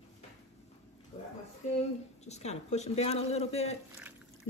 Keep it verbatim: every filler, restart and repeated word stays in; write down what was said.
Grab my spoon, just kind of push them down a little bit.